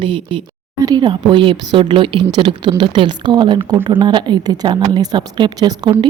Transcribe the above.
మరి రాబోయే ఎపిసోడ్లో ఏం జరుగుతుందో తెలుసుకోవాలనుకుంటున్నారా? అయితే ఛానల్ని సబ్స్క్రైబ్ చేసుకోండి.